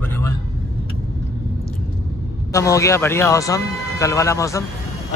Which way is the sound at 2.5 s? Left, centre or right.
Centre.